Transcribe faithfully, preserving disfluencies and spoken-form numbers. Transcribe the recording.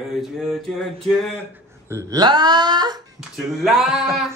La. La.